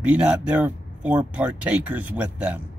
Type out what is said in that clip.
Be not therefore partakers with them.